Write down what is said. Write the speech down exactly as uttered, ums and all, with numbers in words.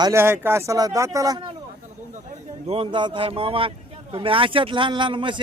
आले आहे कासाला. दाताला दोन दात आहे. मामा, तुम्ही अशाच लहान लहान म्हशी.